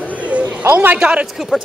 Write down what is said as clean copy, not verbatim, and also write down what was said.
Oh my God, it's Cooper.